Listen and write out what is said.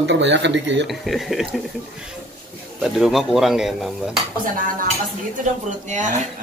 Ntar banyakan dikit. Tadi rumah kurang ya nambah. Usah nahan napas gitu dong perutnya.